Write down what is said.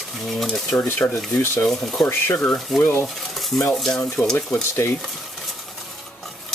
And it's already started to do so. And of course, sugar will melt down to a liquid state.